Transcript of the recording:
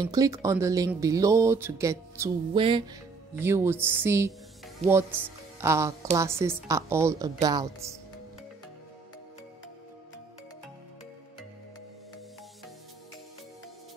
Click on the link below to get to where you would see what our classes are all about.